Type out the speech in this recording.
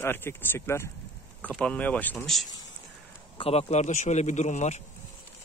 Erkek çiçekler kapanmaya başlamış. Kabaklarda şöyle bir durum var.